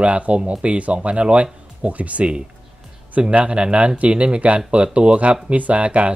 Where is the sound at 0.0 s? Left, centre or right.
Right.